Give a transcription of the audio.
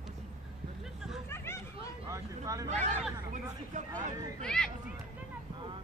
Ok, pas les mains.